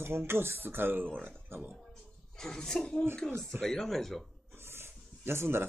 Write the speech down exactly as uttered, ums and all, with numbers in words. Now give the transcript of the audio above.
ソコン教室通うよ、俺。多分。パソコン教室とかいらないでしょ。休んだら。